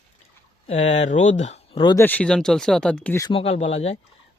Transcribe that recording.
রোদের সিজন চলছে, অর্থাৎ গ্রীষ্মকাল বলা যায়।